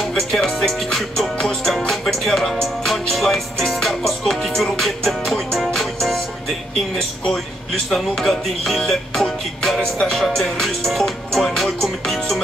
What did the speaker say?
Konvertera sig till crypto coins, kan konvertera punchlines till skarpa skott if you don't get the point. Det är ingen skoj, lyssna noga din lille pojk. Kiggare stashat en rysk toy på en hoj, kommer dit som.